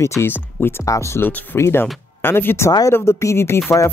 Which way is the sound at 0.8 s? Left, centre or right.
Left.